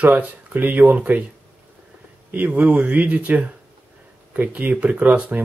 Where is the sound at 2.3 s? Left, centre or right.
Right.